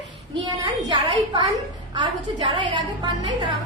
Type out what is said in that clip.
নিয়ে নেন যারাই পান, আর হচ্ছে যারা এর আগে পান নাই তারা।